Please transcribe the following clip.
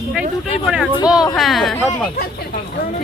এই দুটোই পরে আছে। ও হ্যাঁ।